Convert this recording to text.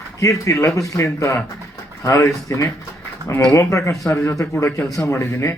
ಕೀರ್ತಿ ಲಭಿಸ್ಲಿ ಅಂತ ಹಾರೈಸ್ತೀನಿ. ನಮ್ಮ ಓಂ ಪ್ರಕಾಶ್ ಸರ್ ಜೊತೆ ಕೂಡ ಕೆಲಸ ಮಾಡಿದ್ದೀನಿ.